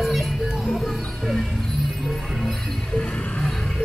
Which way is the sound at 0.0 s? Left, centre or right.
Centre.